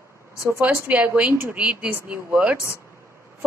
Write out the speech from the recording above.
So first we are going to read these new words.